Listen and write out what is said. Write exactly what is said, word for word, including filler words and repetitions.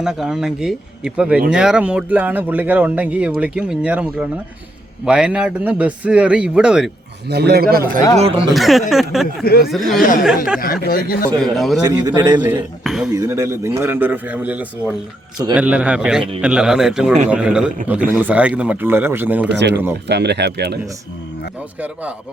കാണണമെങ്കിൽ ഇപ്പൊ വെഞ്ഞാറമൂട്ടിലാണ് പുള്ളിക്കാരൻ ഉണ്ടെങ്കിൽ വിളിക്കും. വെഞ്ഞാറമൂട്ടിലാണ്, വയനാട്ടിൽ നിന്ന് ബസ് കയറി ഇവിടെ വരും. നല്ല എളുപ്പമല്ലേ, സൈക്കിൾ ഓട്ടമുണ്ടല്ലോ. ഞാൻ ചോദിക്കുന്നത് ശരി, ഇതിനിടയിൽ ഇതിനിടയിൽ നിങ്ങൾ രണ്ടുപേരും ഫാമിലിയെല്ലാം സുഖമാണല്ലോ? എല്ലാവരും ഹാപ്പിയാണ്. അതാണ് ഏറ്റവും കൂടുതൽ നോക്കേണ്ടത്. ഓക്കെ, നിങ്ങൾ സഹായിക്കുന്ന മറ്റുള്ളവരെ, പക്ഷെ നിങ്ങൾ ഫാമിലി നോക്കും. ഫാമിലി ഹാപ്പിയാണ്. നമസ്കാരം. ആ.